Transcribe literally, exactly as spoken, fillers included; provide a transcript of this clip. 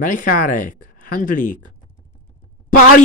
Melichárek, Handlík. Pálí.